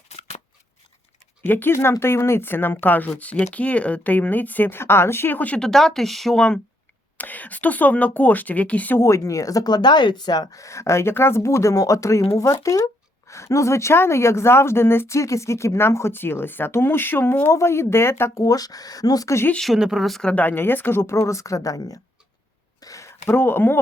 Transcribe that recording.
Які ж нам таємниці нам кажуть? Які таємниці? А, ну ще я хочу додати, що стосовно коштів, які сьогодні закладаються, якраз будемо отримувати. Ну, звичайно, як завжди, не стільки, скільки б нам хотілося. Тому що мова йде також, ну скажіть, що не про розкрадання, я скажу про розкрадання. Мова.